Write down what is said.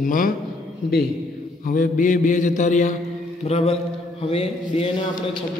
2. હવે 2 2 જતા રહ્યા, બરાબર. હવે 2ને આપણે 26.